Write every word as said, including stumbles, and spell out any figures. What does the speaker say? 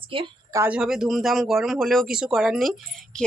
আজকে কাজ হবে ধুমধাম, গরম হলেও কিছু করার নেই।